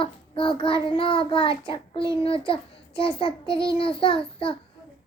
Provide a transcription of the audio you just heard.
ઘ ઘરનો ઘ, ચકલીનો ચ, ચ છત્રીનો સ, સ.